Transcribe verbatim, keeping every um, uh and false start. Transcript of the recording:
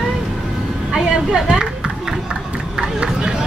Ay, I've got that.